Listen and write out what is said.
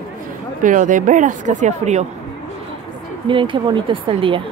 Pero de veras que hacía frío. Miren qué bonito está el día.